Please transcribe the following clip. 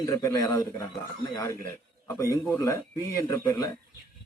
என்ற பேர்ல யாராவது இருக்கிறாங்களா அப்படின்னா யாரும் கிடையாது. அப்ப எங்க ஊர்ல பி என்ற பேர்ல